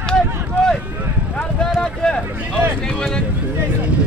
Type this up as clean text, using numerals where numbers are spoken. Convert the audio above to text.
Not a bad idea. Oh, stay with it.